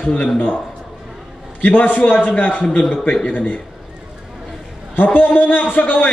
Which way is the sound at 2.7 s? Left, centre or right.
Left.